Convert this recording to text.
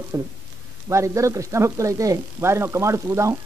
భక్తులు. వారిద్దరూ కృష్ణ భక్తులైతే వారిని ఒక్క మాట చూద్దాం.